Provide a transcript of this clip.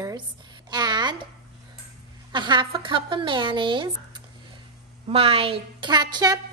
Add a half a cup of mayonnaise, my ketchup.